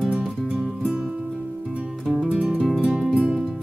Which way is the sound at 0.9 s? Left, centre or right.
Centre.